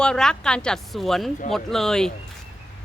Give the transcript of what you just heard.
รักการจัดสวนหมดเลย